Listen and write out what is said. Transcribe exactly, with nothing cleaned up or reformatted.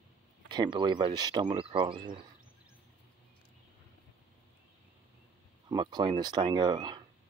Can't believe I just stumbled across this. I'm gonna clean this thing up.